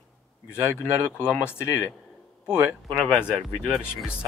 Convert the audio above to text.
Güzel günlerde kullanması dileğiyle bu ve buna benzer videolar için bizi